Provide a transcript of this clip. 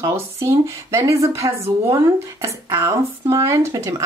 Rausziehen. Wenn diese Person es ernst meint mit dem